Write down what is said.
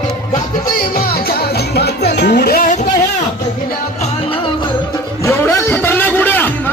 गाजतंय माझ्या भीमाचं नाव. उड्या आहेत का ह्या? पहिल्या पानावर. एवढ्या खतरनाक उड्या.